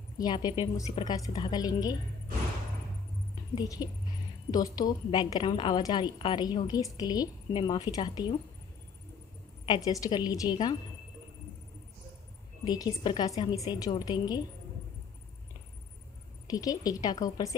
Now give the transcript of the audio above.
यहाँ पे हम उसी प्रकार से धागा लेंगे। देखिए दोस्तों, बैकग्राउंड आवाज़ आ रही होगी, इसके लिए मैं माफ़ी चाहती हूँ, एडजस्ट कर लीजिएगा। देखिए इस प्रकार से हम इसे जोड़ देंगे। ठीक है, एक टाका ऊपर से।